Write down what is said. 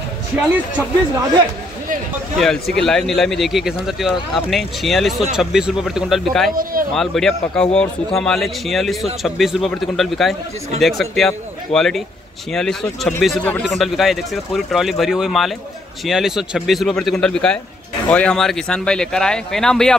4626 राधे। ये अलसी की लाइव नीलामी देखिए किसान साथियों, आपने 4626 रुपये प्रति क्विंटल बिका है। माल बढ़िया पका हुआ और सूखा माल है, 4626 रुपये प्रति क्विंटल बिका है। ये देख सकते हैं आप क्वालिटी, 4626 रुपये प्रति क्विंटल बिका है। देख सकते हैं पूरी ट्रॉली भरी हुई माल है, 4626 रुपये प्रति क्विंटल बिका है। और ये हमारे किसान भाई लेकर आए, क्या नाम भैया?